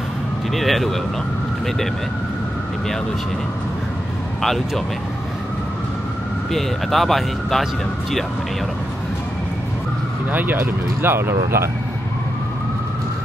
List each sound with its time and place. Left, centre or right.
0.6 s speech: centre
4.4 s speech: centre
6.5 s speech: centre
10.3 s speech: right